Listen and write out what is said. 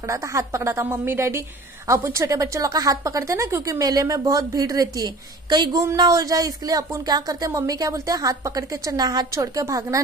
पकड़ा था, हाथ पकड़ा था। मम्मी डैडी अपन छोटे बच्चे लोग का हाथ पकड़ते ना, क्योंकि मेले में बहुत भीड़ रहती है, कहीं गुम ना हो जाए, इसके लिए अपन क्या करते हैं, मम्मी क्या बोलते हैं, हाथ पकड़ के चलना, हाथ छोड़ के भागना।